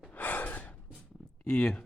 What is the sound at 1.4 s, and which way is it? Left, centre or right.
Speech, left.